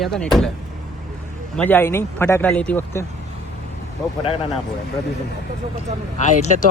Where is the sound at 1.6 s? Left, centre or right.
Centre.